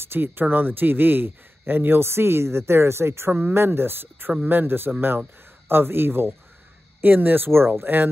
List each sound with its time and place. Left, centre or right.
0.0 s speech: right